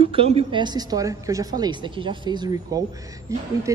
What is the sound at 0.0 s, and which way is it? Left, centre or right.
A woman's voice, right.